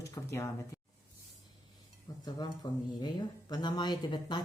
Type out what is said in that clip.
В діаметрі. От вам поміряю. Вона має 19.